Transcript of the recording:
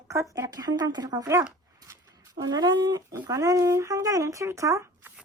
컷 이렇게 한 장 들어가고요. 오늘은 이거는 한결님 7차.